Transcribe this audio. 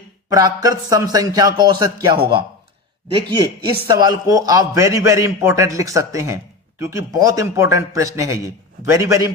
प्राकृत सम संख्या का औसत क्या होगा? देखिए इस सवाल को आप very very important लिख सकते हैं क्योंकि बहुत इंपॉर्टेंट प्रश्न है ये, वेरी वेरी।